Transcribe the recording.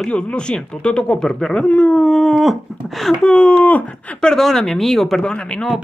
Adiós, lo siento, te tocó perder. No. Oh, perdóname, amigo, perdóname, no.